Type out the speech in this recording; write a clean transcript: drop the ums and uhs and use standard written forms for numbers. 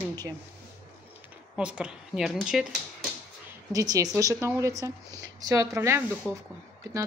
Оскар нервничает. Детей слышит на улице. Все, отправляем в духовку. 15.